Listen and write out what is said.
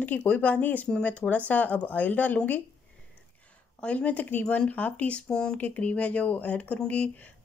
की कोई बात नहीं। इसमें मैं थोड़ा सा अब ऑयल डालूँगी। ऑयल में तकरीबन हाफ टी स्पून के करीब है जो ऐड करूँगी।